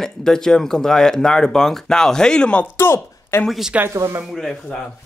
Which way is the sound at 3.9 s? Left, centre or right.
Right.